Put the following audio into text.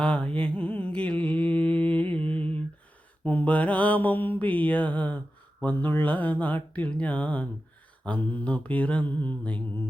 എങ്കിൽ മുമ്പരാമമ്പിയ വന്നുള്ള നാട്ടിൽ ഞാൻ അന്നു പിറന്നെങ്കിൽ.